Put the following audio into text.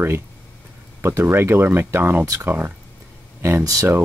But the regular McDonald's car. And so